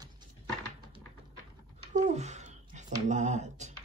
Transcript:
Whew, that's a lot.